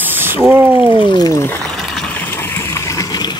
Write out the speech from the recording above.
Wow.